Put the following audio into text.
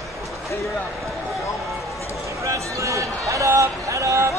Hey, you're up. Keep wrestling. Head up, head up.